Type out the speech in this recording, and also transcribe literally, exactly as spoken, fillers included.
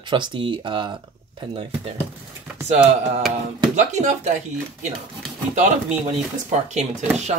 Trusty uh, penknife there. So um, lucky enough that he, you know, he thought of me when he, this part came into his shop.